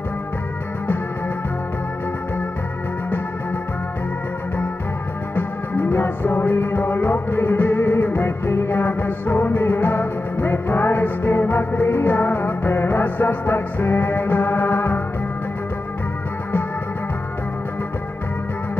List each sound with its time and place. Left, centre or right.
5.3 s music: left